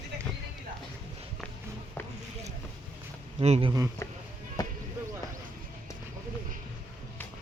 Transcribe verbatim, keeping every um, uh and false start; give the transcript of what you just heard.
এই দেখুন।